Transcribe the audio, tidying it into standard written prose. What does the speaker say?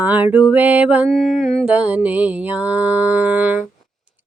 ಮಾಡುವೆ ವಂದನೆಯ.